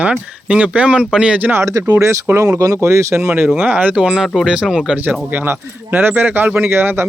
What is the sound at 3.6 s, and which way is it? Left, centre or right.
Speech, right.